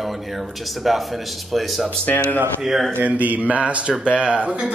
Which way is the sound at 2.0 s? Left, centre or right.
Left.